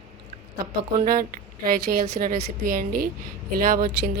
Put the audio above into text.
తప్పకుండా ట్రై చేయాల్సిన రెసిపీ అండి. ఎలా వచ్చిందో.